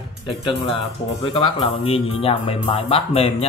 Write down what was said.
Đặc trưng là phù hợp với các bác là nghe nhẹ nhàng mềm mại, bass mềm nha.